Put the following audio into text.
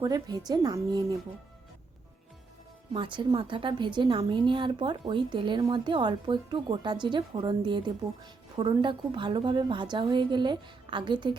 করে ভেজে নামিয়ে নেব। মাছের মাথাটা ভেজে নামিয়ে নেওয়ার পর ওই তেলের মধ্যে অল্প একটু গোটা জিরে ফোড়ন দিয়ে দেব। ফোড়নটা খুব ভালোভাবে ভাজা হয়ে গেলে আগে থেকে।